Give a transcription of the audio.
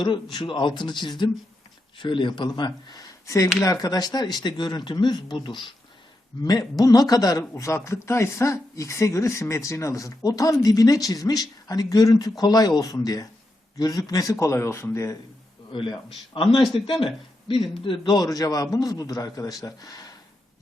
Şu altını çizdim. Şöyle yapalım ha. Sevgili arkadaşlar, işte görüntümüz budur. Bu ne kadar uzaklıktaysa x'e göre simetriğini alırsın. O tam dibine çizmiş. Hani görüntü kolay olsun diye. Gözükmesi kolay olsun diye öyle yapmış. Anlaştık değil mi? Bizim doğru cevabımız budur arkadaşlar.